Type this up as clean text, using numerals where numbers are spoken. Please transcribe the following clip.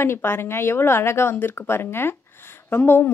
பண்ணி பாருங்கள், எவ்வளோ அழகாக வந்திருக்கு பாருங்கள். ரொம்பவும்.